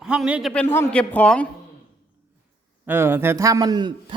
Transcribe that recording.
ห้องนี้จะเป็นห้องเก็บของ เออ แต่ถ้ามัน